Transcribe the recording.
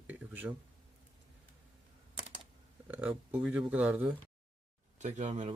Yapacağım. Bu video bu kadardı. Tekrar merhaba.